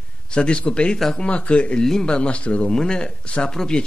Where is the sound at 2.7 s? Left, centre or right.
Centre.